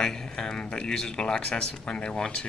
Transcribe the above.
that users will access when they want to.